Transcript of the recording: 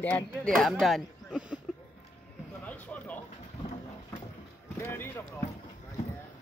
Dad. Yeah, I'm done. The nice one, though. Can't eat them, though.